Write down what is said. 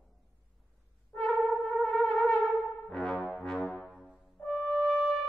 (no speech)